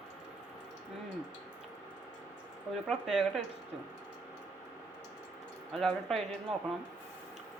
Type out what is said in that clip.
ഒരു പ്രത്യേക ടേസ്റ്റ്. എല്ലാവരും ട്രൈ ചെയ്ത് നോക്കണം.